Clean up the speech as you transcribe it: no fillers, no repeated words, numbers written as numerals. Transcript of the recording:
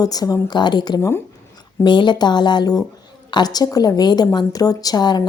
ఉత్సవం కార్యక్రమం మేళతాళాలు, అర్చకుల వేద మంత్రోచ్చారణ.